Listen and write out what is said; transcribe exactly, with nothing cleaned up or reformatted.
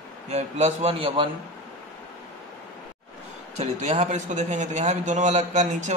या plus one या one. चलिए तो यहाँ पर इसको देखेंगे तो यहाँ भी दोनों वाला का नीचे।